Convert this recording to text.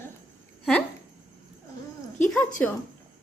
হ্যাঁ, কি খাচ্ছ?